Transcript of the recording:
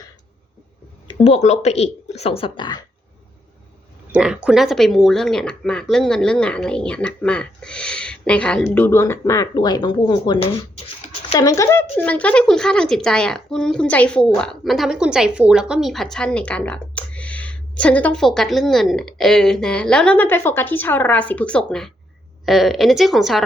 บวกลบไปอีก2สัปดาห์ นะคุณน่าจะไปมูเรื่องเนี่ยหนักมาก เรื่องเงินเรื่องงานอะไรอย่างเงี้ยหนักมาก นะคะ ดูดวงหนักมากด้วยบางผู้บางคนนะ แต่มันก็ได้คุณค่าทางจิตใจอะ่ะ คุณใจฟูอะ่ะ มันทำให้คุณใจฟูแล้วก็มีpassion ในการแบบ ฉันจะต้องโฟกัสเรื่องเงิน เออนะแล้วมันไปโฟกัสที่ชาวราศีพฤษภนะ เออ energy ของชาว